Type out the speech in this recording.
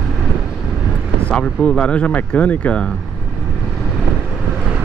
Salve pro Laranja Mecânica.